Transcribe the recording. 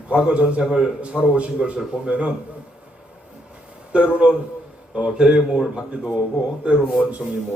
과거 전생을 살아오신 것을 보면은 때로는 개의 몸을 받기도 하고 때로는 원숭이 몸.